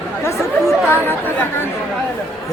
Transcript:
तसं तू तार आता.